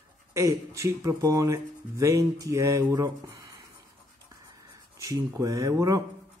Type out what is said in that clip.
E ci propone 20 euro, 5 euro.